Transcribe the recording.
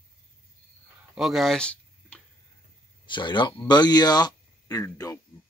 Well, guys, so I don't bug y'all. Don't.